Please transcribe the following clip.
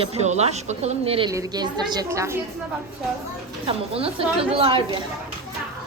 Yapıyorlar. Bakalım nereleri gezdirecekler. Fiyatına bakacağız. Tamam, ona takıldılar bir.